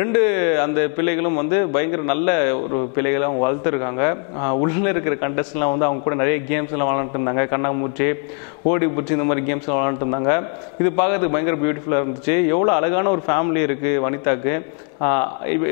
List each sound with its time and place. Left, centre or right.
0.0 s a man's voice: left